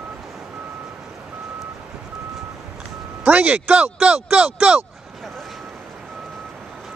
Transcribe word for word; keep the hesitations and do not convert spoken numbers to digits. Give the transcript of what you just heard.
Bring it! Go, go, go, go!